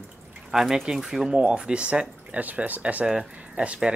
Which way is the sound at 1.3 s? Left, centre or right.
Right.